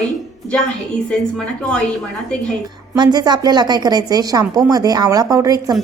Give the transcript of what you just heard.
जे आहे, इसेन्स म्हणा किंवा ऑइल म्हणा, ते घ्यायचं. म्हणजेच आपल्याला काय करायचं आहे, शॅम्पूमध्ये आवळा पावडर 1 चमचा.